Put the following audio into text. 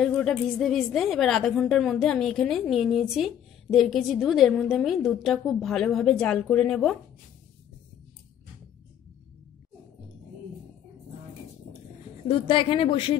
গুঁড়োটা ভিজতে ভিজতে এবার আধা ঘন্টার মধ্যে আমি এখানে নিয়ে নিয়েছি 1.5 কেজি দুধ। এর মধ্যে আমি দুধটা খুব ভালোভাবে জাল করে নেব। দুধটা এখানে বসিয়ে